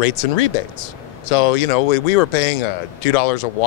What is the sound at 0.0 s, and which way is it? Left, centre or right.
Speech, left.